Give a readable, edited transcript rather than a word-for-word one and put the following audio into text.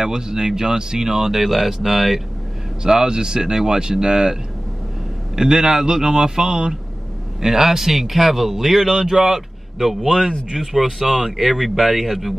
What's his name? John Cena on day last night. So I was just sitting there watching that. And then I looked on my phone and I seen Cavalier done dropped. The one Juice WRLD song everybody has been